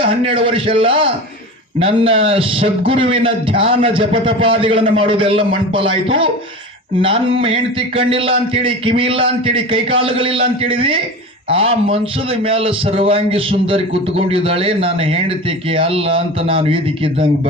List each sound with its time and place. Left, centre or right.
0.0 s speech: right